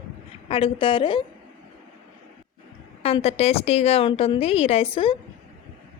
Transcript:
అడుగుతారు. అంత టేస్టీగా ఉంటుంది ఈ రైస్.